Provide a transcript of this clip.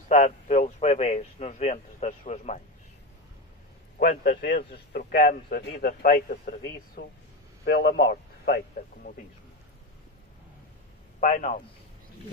Começar pelos bebés nos ventres das suas mães. Quantas vezes trocamos a vida feita serviço pela morte feita comodismo? Pai Nosso.